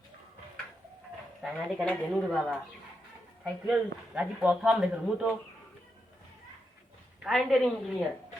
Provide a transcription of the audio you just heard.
চাইনাটি কেনে গেনু রে বাবা? সাইকেল আজি প্রথম দেখলু, মুই তো কারেন্টের ইঞ্জিনিয়ার।